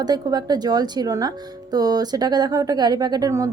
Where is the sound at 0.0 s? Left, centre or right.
Right.